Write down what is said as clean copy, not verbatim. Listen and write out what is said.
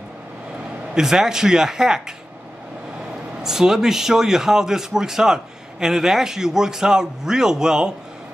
Is actually a hack. So let me show you how this works out. And it actually works out real well.